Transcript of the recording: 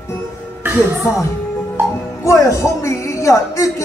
现在，过风里也已经。